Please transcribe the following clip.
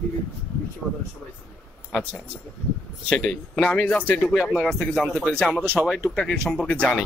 বিশ্ববাজারে সবাই চিনে। আচ্ছা আচ্ছা, সেটাই, মানে আমি জাস্ট এটুকুই আপনার কাছ থেকে জানতে পেরেছি। আমরা তো সবাই টুকটাক এর সম্পর্কে জানি।